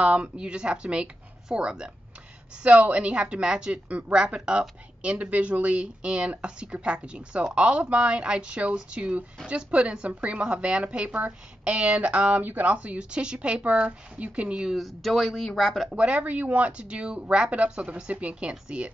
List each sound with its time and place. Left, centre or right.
0.0 s speech: right
11.1 s a woman's voice: right
11.7 s speech: right
14.8 s speech: centre
15.9 s speech: right